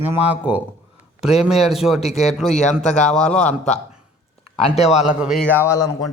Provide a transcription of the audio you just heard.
సినిమాకు premiere show టికెట్లు ఎంత కావాలో అంత, అంటే వాళ్ళకు 1000 కావాలనుకుంటే.